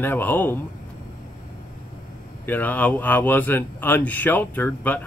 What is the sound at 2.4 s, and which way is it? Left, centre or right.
A man's voice, centre.